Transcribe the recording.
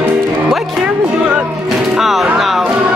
What Karen doing? Oh no.